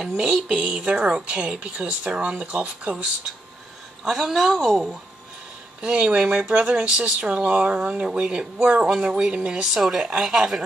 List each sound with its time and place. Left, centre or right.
0.0 s speech: centre
4.0 s a woman's voice: centre
5.8 s a woman's voice: right; by 10.6 s centre